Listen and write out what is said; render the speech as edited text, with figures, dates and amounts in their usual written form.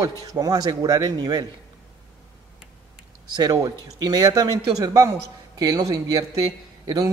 Voltios. Vamos a asegurar el nivel. 0 voltios. Inmediatamente observamos que él nos invierte, él nos